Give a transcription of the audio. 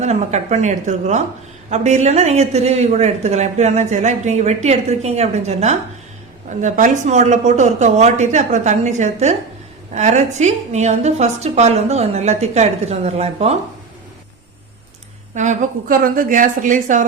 நம்ம கட் பண்ணி எடுத்துருக்குறோம். அப்படி இல்லைன்னா நீங்கள் திருவி கூட எடுத்துக்கலாம். எப்படி வேணால் செய்யலாம். இப்படி நீங்கள் வெட்டி எடுத்துருக்கீங்க அப்படின்னு சொன்னால் அந்த பல்ஸ் மோடில் போட்டு ஒருக்கா ஓட்டிட்டு அப்புறம் தண்ணி சேர்த்து அரைச்சி நீங்கள் வந்து ஃபஸ்ட்டு பால் வந்து நல்லா திக்காக எடுத்துகிட்டு வந்துடலாம். இப்போ நம்ம இப்போ குக்கர் வந்து கேஸ் ரிலீஸ் ஆகிற.